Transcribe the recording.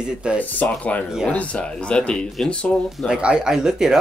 Is it the Sockliner? Yeah. What is that? Is that the insole? No. Like I looked it up.